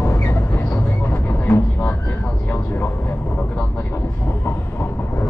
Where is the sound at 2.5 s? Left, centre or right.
Left.